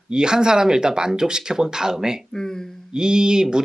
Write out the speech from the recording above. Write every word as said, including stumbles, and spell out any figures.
이 한 사람을 일단 만족시켜 본 다음에 음. 이